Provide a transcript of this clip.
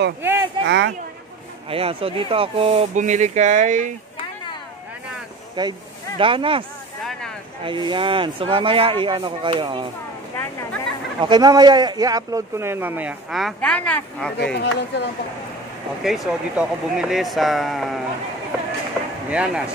Yes, Ha? Ayan, so dito ako bumili kay Danas. Ayan. So mamaya i-ano ko kayo. Oh. Dana, Dana. Okay, mamaya i-upload ko na yan mamaya. Ha? Dana. Okay. Okay, so dito ako bumili sa Dianas.